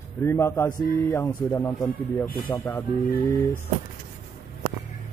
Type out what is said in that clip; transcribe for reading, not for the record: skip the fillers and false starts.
Terima kasih yang sudah nonton videoku sampai habis.